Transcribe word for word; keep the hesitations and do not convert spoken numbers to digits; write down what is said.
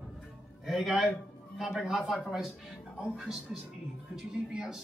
There you go. Can't bring high five from us. Now, on Christmas Eve, could you leave me outside?